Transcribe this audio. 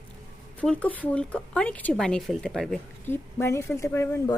ফুলকো ফুলকো অনেক কিছু বানিয়ে ফেলতে পারবেন। কি বানিয়ে ফেলতে পারবেন?